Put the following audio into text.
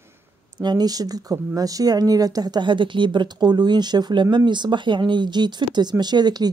يعني يشد لكم، ماشي يعني لا تحت هذاك اللي يبرد تقولوا ينشف ولا même يصبح يعني يجي يتفتت، ماشي هذاك اللي.